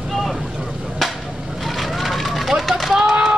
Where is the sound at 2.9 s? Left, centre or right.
Centre.